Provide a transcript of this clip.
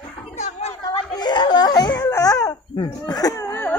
Iyalah, iyalah.